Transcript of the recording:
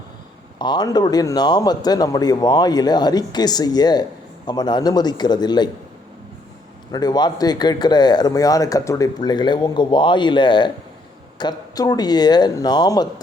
ஆண்டவருடைய நாமத்தை நம்முடைய வாயில அறிக்கை செய்ய அவன் அனுமதிக்கிறதில்லை. என்னுடைய வார்த்தையை கேட்கிற அருமையான கர்த்தருடைய பிள்ளைகளை, உங்கள் வாயில கர்த்தருடைய நாமத்தை.